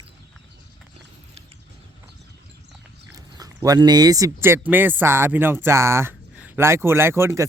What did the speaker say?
วันนี้ 17 เมษาพี่น้องจ๋า หลายคู่หลายคนก็